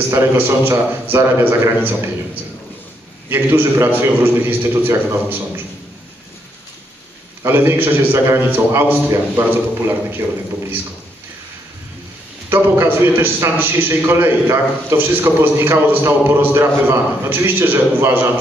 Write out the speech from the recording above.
Starego Sącza zarabia za granicą pieniądze. Niektórzy pracują w różnych instytucjach w Nowym Sączu. Ale większość jest za granicą. Austria, bardzo popularny kierunek, bo blisko. To pokazuje też stan dzisiejszej kolei, tak? To wszystko poznikało, zostało porozdrapywane. Oczywiście, że uważam,